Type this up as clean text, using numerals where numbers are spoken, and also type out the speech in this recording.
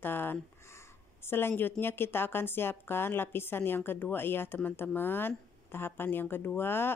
Selanjutnya kita akan siapkan lapisan yang kedua ya teman-teman. Tahapan yang kedua.